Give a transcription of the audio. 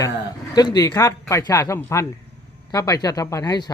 ตึงดีคาดประชาสัมพันธ์ ถ้าประชาสัมพันธ์ให้